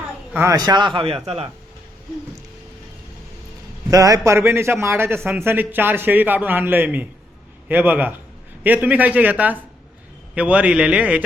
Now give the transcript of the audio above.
हा, शाळा खाऊया चला. तर हे परभणीच्या माडाच्या सनसनीत चार शेळी काढून आणलंय मी. हे बघा, हे तुम्ही खायचे घेतास? हे वर इलेले ह्याच्या.